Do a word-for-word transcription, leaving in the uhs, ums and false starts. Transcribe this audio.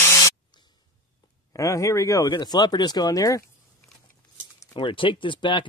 Uh, here we go. We got the flapper disc on there. And we're gonna take this back.